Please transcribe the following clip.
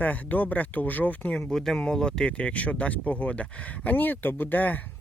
Добре, то в жовтні будемо молотити, якщо дасть погода. А ні, то буде.